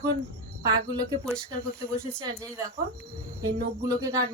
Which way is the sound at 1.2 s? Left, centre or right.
Centre.